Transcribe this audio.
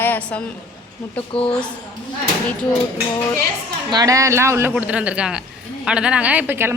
பாயாசம், முட்டைக்கோஸ், பீட்ரூட், மோர், வடை எல்லாம் உள்ளே கொடுத்துட்டு வந்திருக்காங்க. அவ்வளோதான். நாங்கள் இப்போ கிளம்ப.